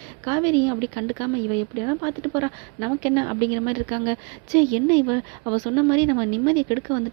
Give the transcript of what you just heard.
காவேரியும் அப்படி கண்டுக்காம இவ எப்படியெல்லாம் பார்த்துட்டு போறா, நமக்கு என்ன அப்படிங்கிற மாதிரி இருக்காங்க. சே என்ன இவ, அவ சொன்ன மாதிரி நம்ம நிம்மதியை கெடுக்க வந்து.